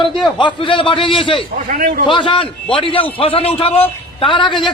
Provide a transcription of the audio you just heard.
দিয়ে হসপিটালে পাঠিয়ে দিয়েছে। শ্মশান বডিতে শ্মশানে উঠাবো, তার আগে।